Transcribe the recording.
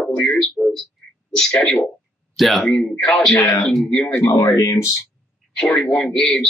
Couple of years was the schedule. Yeah. I mean, college hockey, you only play more games. 41 games.